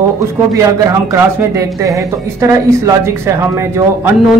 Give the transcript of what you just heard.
उसको भी अगर हम क्रॉस में देखते हैं तो इस तरह इस लॉजिक से हमें जो अननोन।